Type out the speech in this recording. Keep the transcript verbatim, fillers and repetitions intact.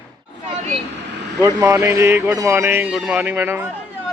Good morning ji, good morning, good morning madam.